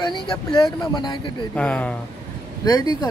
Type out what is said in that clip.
नहीं कि प्लेट में बना के दे दिया, हाँ। रेडी कर।